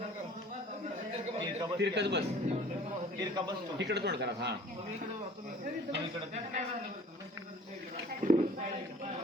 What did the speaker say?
तिरकच बस. तिरका बसतो. तिकडे तोंड करा. हा.